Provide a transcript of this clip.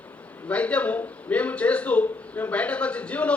వైద్యము మేము చేస్తూ మేము బయటకు వచ్చి జీవన.